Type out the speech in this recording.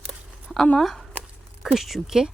Ama kış çünkü.